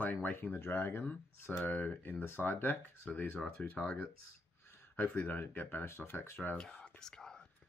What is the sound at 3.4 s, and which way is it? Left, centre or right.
Speech, centre.